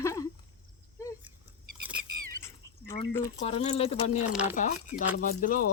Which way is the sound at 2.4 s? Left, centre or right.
Centre.